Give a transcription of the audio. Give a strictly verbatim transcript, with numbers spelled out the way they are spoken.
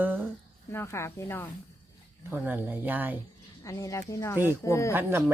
อ เนาะค่ะ พี่น้อง เท่านั้นแหละยาย อันนี้ละพี่น้อง ตีความพันนำ